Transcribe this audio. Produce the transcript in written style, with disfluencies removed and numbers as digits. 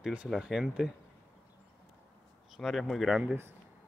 La gente. Son áreas muy grandes.